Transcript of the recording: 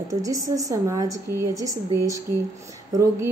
तो जिस समाज की या जिस देश की रोगी।